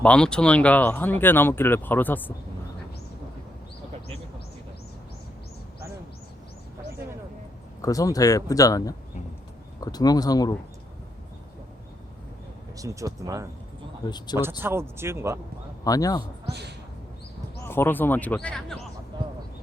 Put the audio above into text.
15,000원인가 한 개 남았길래 바로 샀어. 그 섬 되게 예쁘지 않았냐? 응. 그 동영상으로 열심히 찍었더만. 차 열심히 찍었지. 타고도 찍은 거야? 아니야. 걸어서만 찍었지.